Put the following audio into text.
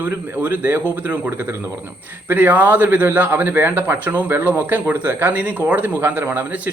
ഒരു ദേഹോപദ്രവം കൊടുക്കത്തില്ലെന്ന് പറഞ്ഞു. പിന്നെ യാതൊരു വിധമില്ല, അവന് വേണ്ട ഭക്ഷണവും വെള്ളവും ഒക്കെ കൊടുത്തത്. കാരണം ഇനി കോടതി മുഖാന്തരമാണ് അവനെ.